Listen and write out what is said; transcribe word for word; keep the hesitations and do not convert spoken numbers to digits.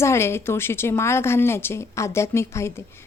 झाले तुळशीचे माळ घालण्याचे आध्यात्मिक फायदे.